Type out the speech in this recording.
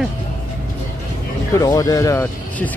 You could order the cheese.